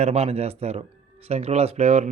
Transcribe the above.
నిర్మాణం చేస్తారు. శంకరవిలాస్ ఫ్లైఓవర్.